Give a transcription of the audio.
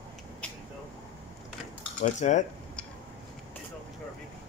What's that?